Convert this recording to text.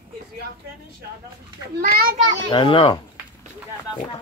Is y'all finished? Y'all know we I know. We got about